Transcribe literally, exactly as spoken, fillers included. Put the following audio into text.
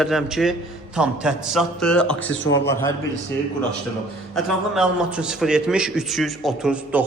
Ki, tam təchizatdır, aksesuarlar hər birisi quraşdırılıb. Ətraflı məlumat üçün sıfır yetmiş üç yüz otuz.